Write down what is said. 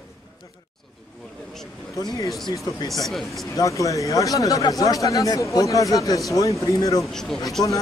To nije isto pitanje. Dakle, jasno je, dakle, zašto vi ne pokažete svojim primjerom što